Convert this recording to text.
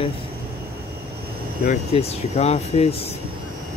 North District Office.